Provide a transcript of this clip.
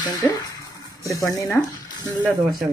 இப்படி பண்ணினா நல்லா தோசை.